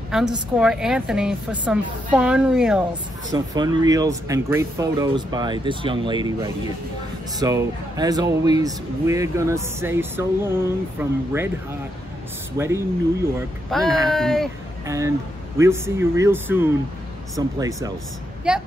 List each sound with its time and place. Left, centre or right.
0.6 s a woman's voice: centre
3.3 s speech: centre
12.5 s a woman's voice: centre
14.9 s a woman's voice: centre